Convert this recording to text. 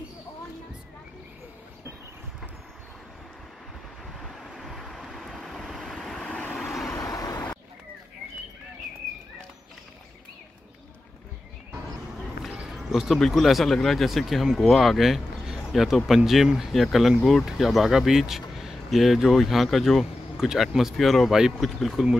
दोस्तों बिल्कुल ऐसा लग रहा है जैसे कि हम गोवा आ गए, या तो पंजिम या कलंगुट या बागा बीच। ये जो यहाँ का जो कुछ एटमॉस्फेयर और वाइब कुछ बिल्कुल।